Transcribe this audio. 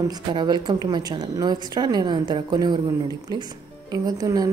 ನಮಸ್ಕಾರ, welcome to my channel. No extra ನೇರ ನಂತರ ಕೊನೆವರೆಗೂ ನೋಡಿ ಪ್ಲೀಸ್. ಇವತ್ತು ನಾನು